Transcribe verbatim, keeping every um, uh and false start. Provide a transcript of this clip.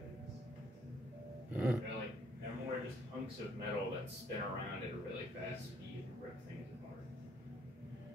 Mm. They're like they're more just hunks of metal that spin around at a really fast speed and rip things apart.